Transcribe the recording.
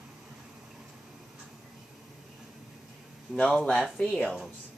No left fields.